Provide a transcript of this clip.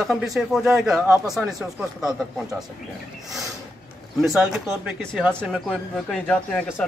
ज़ख्म भी सेफ हो जाएगा, आप आसानी से उसको अस्पताल तक पहुंचा सकते हैं। मिसाल के तौर पे किसी हादसे में कोई कहीं जाते हैं कि सर।